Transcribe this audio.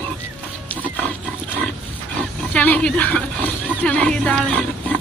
चने की दाल, चने की दाल।